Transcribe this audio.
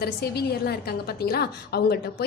செவிலியர்லாம் இருக்காங்க பார்த்தீங்களா, அவங்கள்ட்ட போய்.